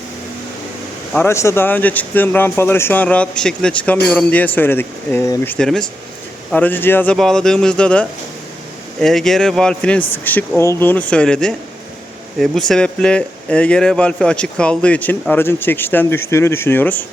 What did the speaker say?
Araçla daha önce çıktığım rampaları şu an rahat bir şekilde çıkamıyorum diye söyledik müşterimiz. Aracı cihaza bağladığımızda da EGR valfinin sıkışık olduğunu söyledi. Bu sebeple EGR valfi açık kaldığı için aracın çekişten düştüğünü düşünüyoruz.